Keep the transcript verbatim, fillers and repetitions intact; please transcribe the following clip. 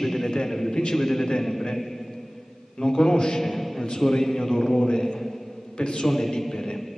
Delle tenebre. Il principe delle tenebre non conosce nel suo regno d'orrore persone libere.